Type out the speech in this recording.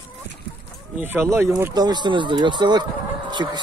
İnşallah yumurtlamışsınızdır. Yoksa bak çıkış.